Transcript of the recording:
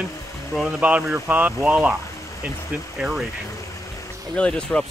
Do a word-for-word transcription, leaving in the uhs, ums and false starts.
Throw it in the bottom of your pond. Voila, instant aeration. It really disrupts